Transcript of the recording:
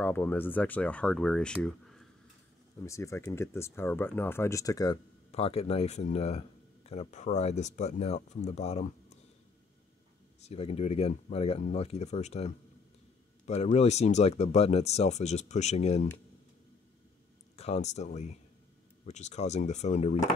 Problem is, it's actually a hardware issue. Let me see if I can get this power button off. I just took a pocket knife and kind of pried this button out from the bottom. See if I can do it again. Might have gotten lucky the first time. But it really seems like the button itself is just pushing in constantly, which is causing the phone to